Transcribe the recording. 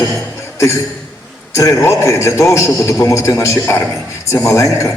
Тих 3 роки для того, щоб допомогти нашій армії. Ця маленька.